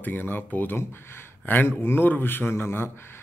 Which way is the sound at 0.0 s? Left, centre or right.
Left.